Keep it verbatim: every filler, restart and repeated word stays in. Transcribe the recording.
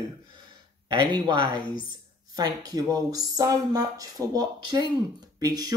Anyways, thank you all so much for watching. Be sure